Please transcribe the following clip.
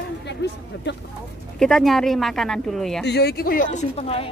Kita nyari makanan dulu ya. Iya, iki koyo sing tengah.